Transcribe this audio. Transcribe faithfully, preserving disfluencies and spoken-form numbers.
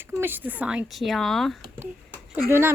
Çıkmıştı sanki ya. Şu dönem.